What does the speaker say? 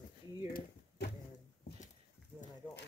Ear, and then I don't.